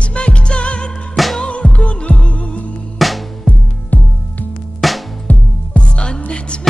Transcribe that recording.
Gitmekten yorgunum. Zannetme.